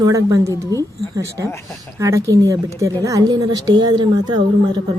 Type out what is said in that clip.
ನೋಡೋಕೆ ಬಂದಿದ್ವಿ ಅಷ್ಟೇ, ಆಡೋಕ್ಕೇನು ಬಿಡ್ತಿರ್ಲಿಲ್ಲ. ಅಲ್ಲಿ ಏನಾರು ಸ್ಟೇ ಆದರೆ ಮಾತ್ರ ಅವರು ಮಾತ್ರ.